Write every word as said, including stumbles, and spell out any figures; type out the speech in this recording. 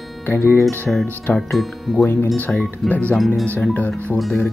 Candidates had started going inside the examination center for their.